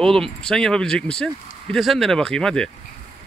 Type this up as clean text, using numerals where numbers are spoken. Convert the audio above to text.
Oğlum sen yapabilecek misin? Bir de sen dene bakayım hadi.